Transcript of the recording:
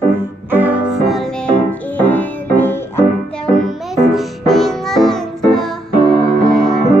I'm falling in the optimist England.